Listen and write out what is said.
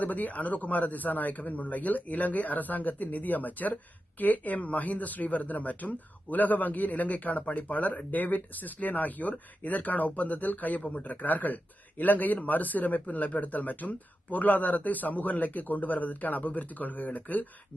ஜனாதிபதி அனுரகுமார திசாநாயக்கவின் முன்னிலையில் இலங்கை அரசாங்கத்தின் நிதி அமைச்சர் KM Mahinda Sriwardhana மற்றும் உலக வங்கியின் இலங்கைக்கான பணிப்பாளர் டேவிட் சிஸ்லேன் ஆகியோர் இதற்கான ஒப்பந்தத்தில் கையொப்பமிட்டிருக்கிறார்கள். இலங்கையின் மறுசீரமைப்பு நிலைப்படுத்தல் மற்றும் பொருளாதாரத்தை சமூக நிலைக்கு கொண்டு வருவதற்கான அபிவிருத்தி கொள்கைகளுக்கு